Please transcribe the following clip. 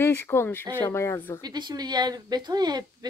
Değişik olmuşmuş Evet. ama yazık. Bir de şimdi yer beton ya, hep.